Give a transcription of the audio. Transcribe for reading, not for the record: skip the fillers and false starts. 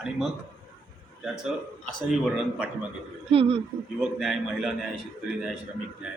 आणि मग त्याचं असंही वर्णन पाठीमागे दिलेलं आहे. युवक न्याय, महिला न्याय, शेतकरी न्याय, श्रमिक न्याय.